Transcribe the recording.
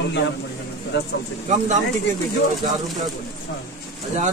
10 साल से। कम दाम के बेचे, 1000 रुपया को। 1000।